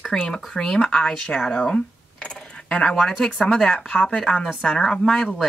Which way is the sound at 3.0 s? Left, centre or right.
Centre.